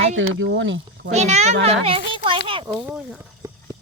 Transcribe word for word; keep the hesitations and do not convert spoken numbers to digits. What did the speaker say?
ายเติบอยู่นี่ นี่นะมันเป็นที่ควายแห้ง โอ้ยเนาะ